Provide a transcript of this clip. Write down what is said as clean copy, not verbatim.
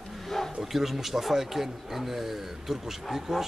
Ο κύριος Μουσταφά Εκέν είναι Τούρκος υπήκοος.